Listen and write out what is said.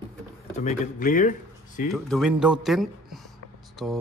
To make it clear, see? The window tint. So.